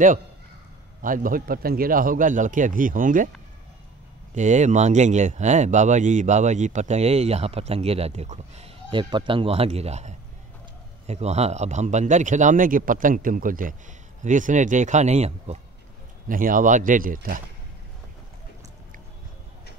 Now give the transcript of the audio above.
लो, आज बहुत पतंग गिरा होगा, लड़के भी होंगे तो ये मांगेंगे, हैं बाबा जी बाबा जी पतंग, ये यहाँ पतंग गिरा देखो, एक पतंग वहाँ गिरा है, एक वहाँ। अब हम बंदर खिलामें कि पतंग तुमको दें। अभी इसने देखा नहीं हमको, नहीं आवाज़ दे देता है।